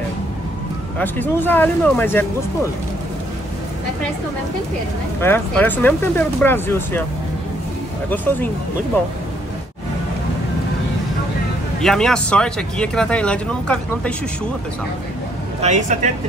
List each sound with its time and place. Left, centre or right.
0.9 s speech: centre
5.2 s speech: centre
11.8 s speech: centre
15.6 s speech: right